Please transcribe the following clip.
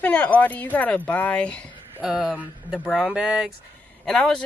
At Aldi, you gotta buy the brown bags, and I was